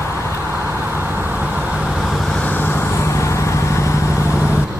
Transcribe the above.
(no speech)